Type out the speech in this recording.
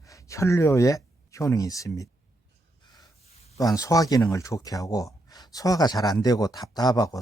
혈뇨에 효능이 있습니다. 또한 소화 기능을 좋게 하고 소화가 잘 안되고 답답하고.